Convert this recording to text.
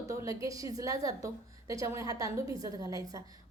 होतो, लगेच शिजला जातो, त्याच्यामुळे हा तांदूळ भिजत घालायचा.